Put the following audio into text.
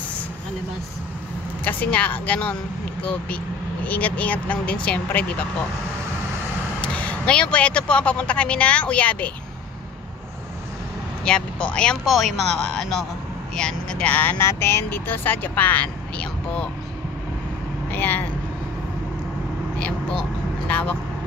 Nakalabas. Kasi nga, ganon, Kobe. Ingat-ingat lang din siyempre, di ba po? Ngayon po, ito po, ang papunta kami ng Uyabe. Uyabe po. Ayan po, yung mga ano, ayan, dinaan natin dito sa Japan. Ayan po. Ayan. Ayan po. Ang lawak.